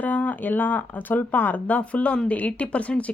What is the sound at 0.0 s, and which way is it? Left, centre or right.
Speech, left.